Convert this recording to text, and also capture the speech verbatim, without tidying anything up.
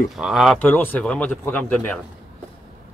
Ah, Apollon, c'est vraiment des programmes de merde.